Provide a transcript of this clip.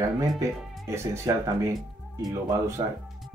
Realmente esencial también y lo va a usar.